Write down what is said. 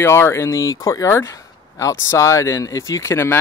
We are in the courtyard outside, and if you can imagine.